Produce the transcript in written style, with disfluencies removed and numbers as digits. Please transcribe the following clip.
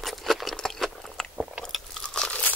(no speech)